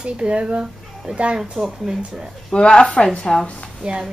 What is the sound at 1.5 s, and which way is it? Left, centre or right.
Speech, centre.